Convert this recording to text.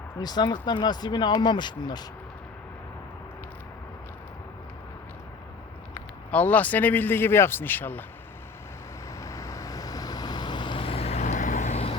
İnsanlıktan nasibini almamış bunlar. Allah seni bildiği gibi yapsın inşallah.